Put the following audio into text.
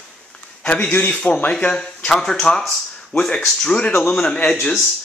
Heavy-duty Formica countertops with extruded aluminum edges.